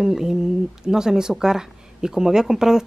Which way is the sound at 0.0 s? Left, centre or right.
Centre.